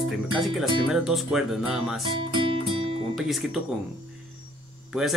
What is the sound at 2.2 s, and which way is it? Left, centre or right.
Music, centre.